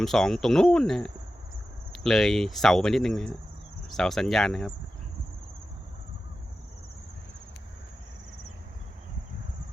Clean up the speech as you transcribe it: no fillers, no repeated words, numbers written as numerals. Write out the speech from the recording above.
32 ตรงนู้นนะ เลยเสาไปนิดนึงนะฮะเสาสัญญาณนะครับ